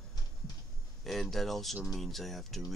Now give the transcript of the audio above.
And that also means I have to